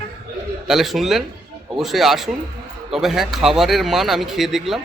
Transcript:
তাহলে শুনলেন, অবশ্যই আসুন। তবে হ্যাঁ, খাবারের মান আমি খেয়ে দেখলাম।